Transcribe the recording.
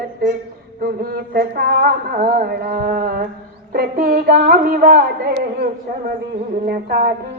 तुम्हीच सांभाळा. प्रतिगामी वादळ हे शमविण्यासाठी.